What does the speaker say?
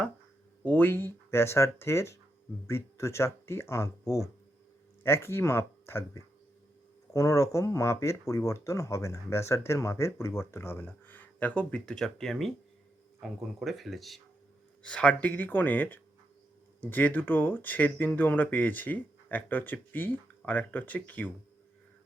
ওই ব্যাসার্ধের বৃত্তচাপটি আঁকবো। একই মাপ থাকবে, কোনো রকম মাপের পরিবর্তন হবে না, ব্যাসার্ধের মাপের পরিবর্তন হবে না। দেখো, বৃত্তচাপটি আমি অঙ্কন করে ফেলেছি। 60 ডিগ্রি কোণের যে দুটো ছেদবিন্দু আমরা পেয়েছি, একটা হচ্ছে পি আর একটা হচ্ছে কিউ।